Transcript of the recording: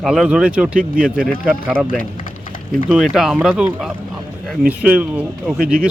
Colour ধরেছে, ও ঠিক দিয়েছে, রেড কার্ড খারাপ দেয়নি। কিন্তু এটা আমরা তো নিশ্চয়ই ওকে জিজ্ঞেস।